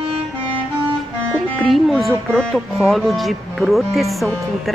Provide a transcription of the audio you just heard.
Cumprimos o protocolo de proteção contra